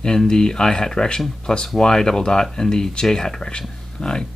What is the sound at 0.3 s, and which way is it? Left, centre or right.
Speech, centre.